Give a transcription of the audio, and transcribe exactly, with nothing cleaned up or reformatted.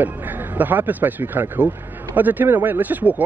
The hyperspace would be kind of cool. Oh, it's a ten minute wait. Let's just walk on.